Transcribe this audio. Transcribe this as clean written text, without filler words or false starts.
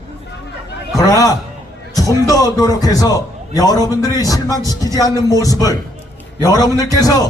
그러나 좀 더 노력해서 여러분들이 실망시키지 않는 모습을 여러분들께서.